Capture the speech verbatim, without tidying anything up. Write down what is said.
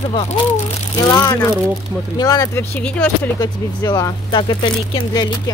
О, Милана. Единорог, смотри. Милана, ты вообще видела, что Лика тебе взяла? Так, это Ликин, для Лики.